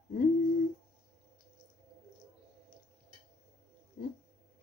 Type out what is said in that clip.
М.